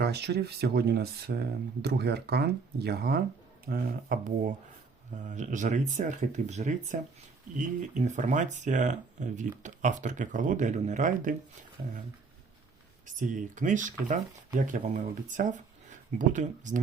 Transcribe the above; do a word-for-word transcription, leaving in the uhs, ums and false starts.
Пращурів. Сьогодні у нас е, другий аркан, Яга е, або е, жриця, архетип жриця, і інформація від авторки колоди Альони Райди з цієї книжки. Да, як я вам і обіцяв, буду знімати.